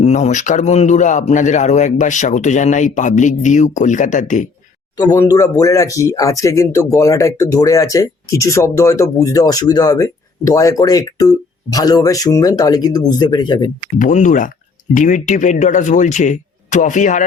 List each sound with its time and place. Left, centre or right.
0.0 s a man's voice: left
4.9 s speech: centre
14.0 s a man's voice: left